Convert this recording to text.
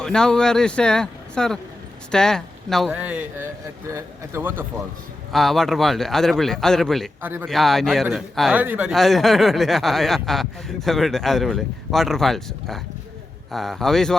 Now where is sir stay now? Hey, at the waterfalls. Waterfall, Athirappilly, Athirappilly. Athirappilly. Yeah, near Athirappilly. Athirappilly. Athirappilly waterfalls. How is